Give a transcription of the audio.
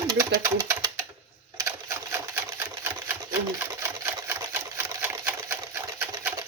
Люблю таку.